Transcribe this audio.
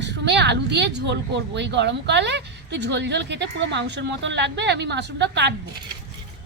মাশরুমে আলু দিয়ে ঝোল করবো। এই গরমকালে একটু ঝোল ঝোল খেতে পুরো মাংসের মতন লাগবে। আমি মাশরুমটা কাটবো।